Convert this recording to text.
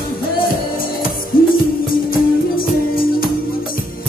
Screaming your name.